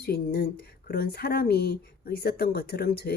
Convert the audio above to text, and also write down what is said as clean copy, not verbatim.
수 있는 그런 사람이 있었던 것처럼.